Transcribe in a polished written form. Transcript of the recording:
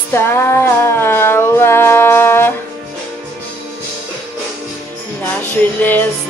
Стала на железном.